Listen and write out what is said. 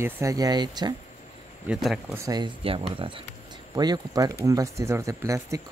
Pieza ya hecha y otra cosa es ya bordada. Voy a ocupar un bastidor de plástico.